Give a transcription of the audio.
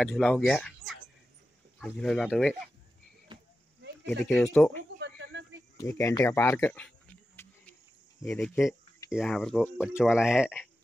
झूला हो गया, झूला झुलाते हुए। ये देखिए दोस्तों, ये कैंट का पार्क, ये देखिए यहाँ पर को बच्चों वाला है।